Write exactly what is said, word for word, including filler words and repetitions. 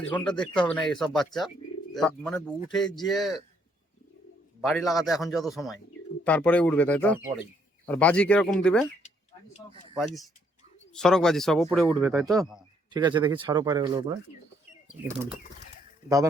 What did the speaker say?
ঘন্টা দেখতে হবে না এইসব বাচ্চা, মানে উঠে যে বাড়ি লাগাতে এখন যত সময়, তারপরে উঠবে, তাই তো? তারপরেই। আর বাজি কিরকম দিবে? বাজি সড়ক বাজি সব উপরে উঠবে, তাই তো? হ্যাঁ। ঠিক আছে, দেখি ছাড়ো পারে হলো উপরে। দেখুন দাদা।